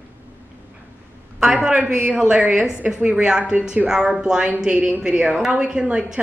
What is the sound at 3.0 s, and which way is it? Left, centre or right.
Speech, centre.